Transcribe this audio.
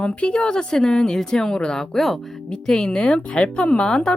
피규어 자체는 일체형으로 나왔고요. 밑에 있는 발판만 따로